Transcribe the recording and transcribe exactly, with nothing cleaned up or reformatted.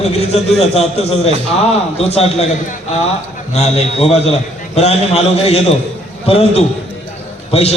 बकरीचा दुधाचा तसंच राहील. हा. तो चाटला का तू? हा. नालायक, हो बाजूला. बरं, आम्ही माल वगैरे घेतो, परंतु पैसे.